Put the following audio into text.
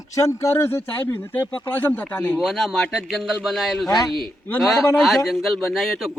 રક્ષણ કરે છે સાહેબ, એને તે પકડવા છે જતા નહીં. ઈવોના માટે જ જંગલ બનાવેલું છે. ઈવોના માટે બનાવ્યું છે? આ જંગલ બનાવીએ તો.